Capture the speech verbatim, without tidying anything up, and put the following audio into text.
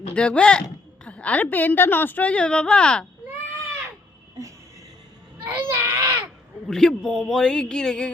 দেখবে, আরে পেনটা নষ্ট হয়ে যাবে বাবা। ওরে বাবা রে, কি রেগে।